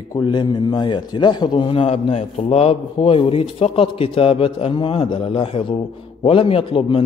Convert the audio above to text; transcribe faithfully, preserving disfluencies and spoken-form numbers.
كل مما يأتي. لاحظوا هنا أبناء الطلاب، هو يريد فقط كتابة المعادلة، لاحظوا، ولم يطلب من.